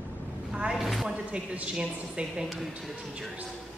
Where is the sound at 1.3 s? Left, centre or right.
Right.